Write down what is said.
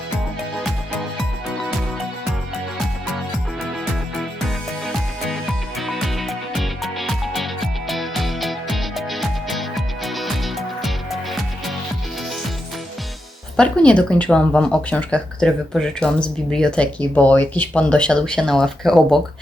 W parku nie dokończyłam Wam o książkach, które wypożyczyłam z biblioteki, bo jakiś pan dosiadł się na ławkę obok.